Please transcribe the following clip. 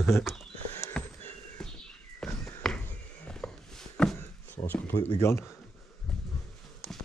Floor's completely gone.